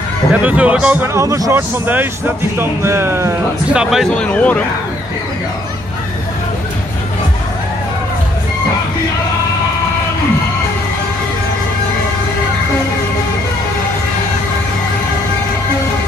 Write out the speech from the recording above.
Je hebt natuurlijk ook een ander soort van deze, dat is dan, staat meestal in Hoorn.